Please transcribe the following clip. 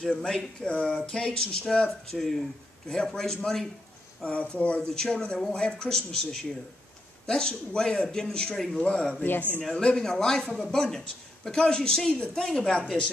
To make cakes and stuff to help raise money for the children that won't have Christmas this year. That's a way of demonstrating love and living a life of abundance. Because you see, the thing about this